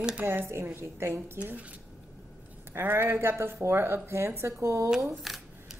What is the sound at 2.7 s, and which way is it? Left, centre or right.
Speech, right.